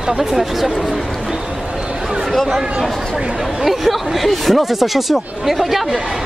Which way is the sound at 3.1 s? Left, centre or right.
Right.